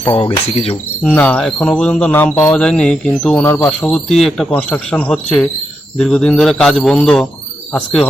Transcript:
পাওয়া গেছে কিছু? না, এখনো পর্যন্ত নাম পাওয়া যায়নি, কিন্তু ওনার পার্শ্ববর্তী একটা কনস্ট্রাকশন হচ্ছে, দীর্ঘদিন ধরে কাজ বন্ধ। আজকে।